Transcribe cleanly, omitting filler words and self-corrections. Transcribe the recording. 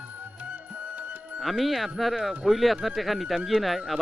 আমি আপনার কইলে আপনার টেকা নিতাম গিয়ে নায়, আবার।